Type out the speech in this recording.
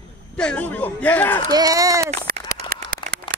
Yes! Yes!